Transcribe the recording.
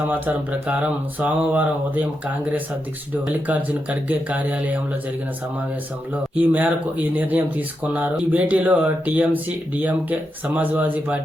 సమాచారం ప్రకారం సోమవారం ఉదయం కాంగ్రెస్ అధ్యక్షుడు మల్లికార్జున ఖర్గే కార్యాలయంలో జరిగిన సమావేశంలో ఈ మేరకు ఈ నిర్ణయం తీసుకున్నారు. ఈ భేటీలో TMC, DMK, Samajwadi party